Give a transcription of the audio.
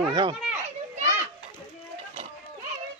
Thiab.